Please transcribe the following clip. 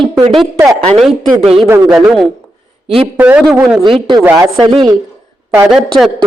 பிடித்த அனைத்து தெய்வங்களும் இப்போது உன் வீட்டு வாசலில் பதற்றத்தோடு.